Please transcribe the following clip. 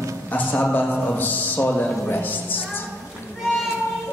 A Sabbath of solemn rest.